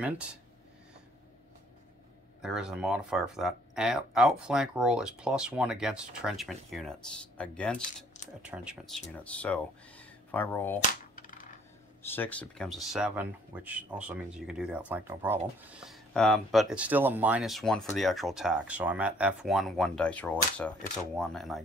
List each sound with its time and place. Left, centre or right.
2.4 s speech: centre
10.8 s a sound: left
12.0 s speech: centre